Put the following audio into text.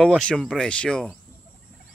Bawas yung presyo.